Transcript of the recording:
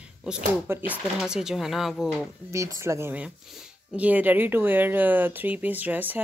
उसके ऊपर इस तरह से जो है ना वो बीड्स लगे हुए हैं। ये ready to wear 3 piece dress है।